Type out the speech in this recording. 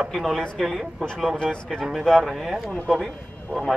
आपकी नॉलेज के लिए कुछ लोग जो इसके जिम्मेदार रहे हैं उनको भी हमारी।